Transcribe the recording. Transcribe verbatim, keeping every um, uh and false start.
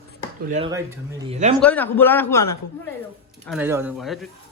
તો લેડો ગાઈસ, જમી લઈએ. લે, હું કઈ નાખું? બોલા નાખું, આ નાખું? હું લઈ લઉં. આ લઈ જાઓ.